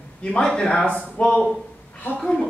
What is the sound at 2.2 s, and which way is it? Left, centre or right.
Speech, centre.